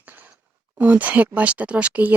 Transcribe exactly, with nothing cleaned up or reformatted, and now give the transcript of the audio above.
От, як бачите, трошки є.